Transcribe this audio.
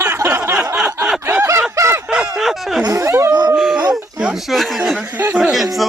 Я в шоці, короче. Прикинь,